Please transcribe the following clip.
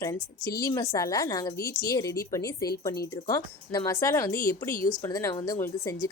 Friends, chilli masala நாங்கள் வீட்லேயே ready பண்ணி சேல் பண்ணிகிட்ருக்கோம். இந்த மசாலா வந்து எப்படி யூஸ் பண்ணுறது நான் வந்து உங்களுக்கு செஞ்சு.